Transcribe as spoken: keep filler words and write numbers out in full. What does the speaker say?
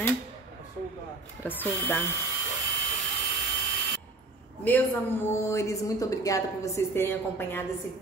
Né? Pra soldar. Pra soldar. Meus amores, muito obrigada por vocês terem acompanhado esse